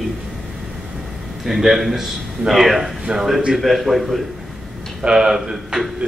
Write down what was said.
Indebtedness? No. Yeah, No. That'd be the best way to put it.